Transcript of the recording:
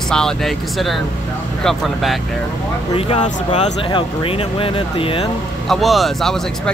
Solid day considering we come from the back there. Were you kind of surprised at how green it went at the end? I was. I was expecting.